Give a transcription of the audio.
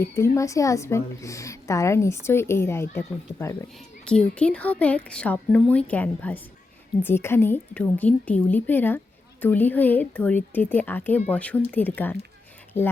April মাসে আসবেন তারা নিশ্চয়ই এই রাইডটা করতে পারবেন। কিউকেনহফ এক স্বপ্নময় ক্যানভাস, যেখানে রঙিন টিউলিপেরা তুলি হয়ে ধরিত্রীতে আঁকে বসন্তের গান।